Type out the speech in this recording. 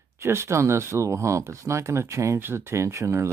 Just on this little hump. It's not going to change the tension or the